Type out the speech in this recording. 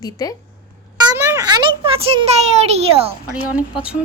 দিতে। আমার অনেক পছন্দ হয় ওরিও। ওরিও অনেক পছন্দ।